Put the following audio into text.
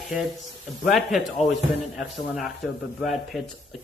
Pitt's always been an excellent actor, but Brad Pitt's